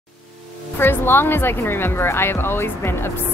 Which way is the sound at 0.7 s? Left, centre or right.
Left.